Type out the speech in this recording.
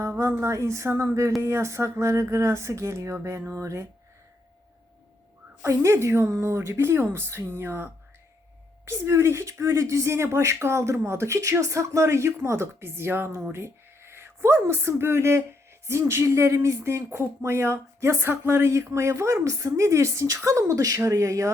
Vallahi insanın böyle yasakları kırası geliyor be Nuri. Ay ne diyorum Nuri biliyor musun ya? Biz böyle hiç böyle düzene baş kaldırmadık. Hiç yasakları yıkmadık biz ya Nuri. Var mısın böyle zincirlerimizden kopmaya, yasakları yıkmaya var mısın? Ne dersin? Çıkalım mı dışarıya ya?